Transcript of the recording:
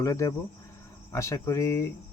বলে দেব। আশা করি।